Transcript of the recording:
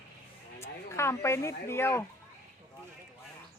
ข้ามไปนิดเดียว